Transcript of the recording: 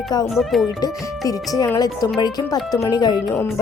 ആകുമ്പോൾ പോയിട്ട് തിരിച്ച് ഞങ്ങൾ എത്തുമ്പോഴേക്കും 10 മണി കഴിഞ്ഞു.